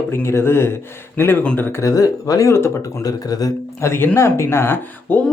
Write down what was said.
அப்படிங்கிறது நிலவி கொண்டிருக்கிறது, வலியுறுத்தப்பட்டு கொண்டிருக்கிறது. அது என்ன அப்படின்னா, ஒவ்வொரு